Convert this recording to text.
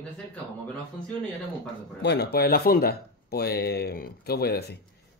De cerca vamos a ver las funciones y haremos un par de pruebas. Bueno, pues la funda, pues, ¿qué os voy a decir?